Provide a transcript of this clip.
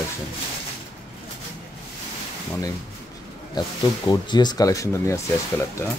মানে এত গর্জিয়াস কালেকশনটা নিয়ে আসছে অ্যাশ কালারটা।